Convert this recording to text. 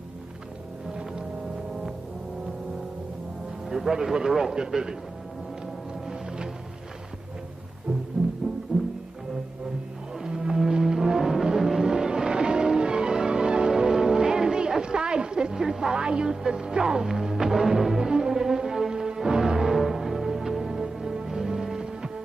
You brothers with the rope, get busy. Stand thee aside, sisters, while I use the stove.